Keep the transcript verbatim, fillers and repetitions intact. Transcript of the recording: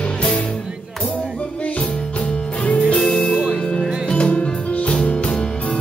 Over me.